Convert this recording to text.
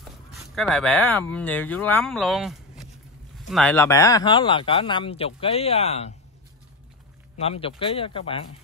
Cái này bẻ nhiều dữ lắm luôn. Cái này là bẻ hết là cỡ 50 kg à. 50 kg á các bạn.